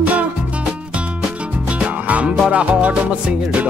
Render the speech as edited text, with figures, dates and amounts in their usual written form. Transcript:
Ja, han bara har dem och ser hur